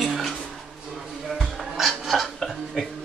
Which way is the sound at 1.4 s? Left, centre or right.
Centre.